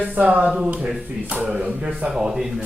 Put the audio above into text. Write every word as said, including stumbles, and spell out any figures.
연결사도 될 수 있어요. 연결사가 어디 있는?